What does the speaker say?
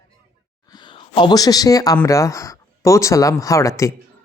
অবশেষে আমরা পৌঁছালাম হাওড়াতে।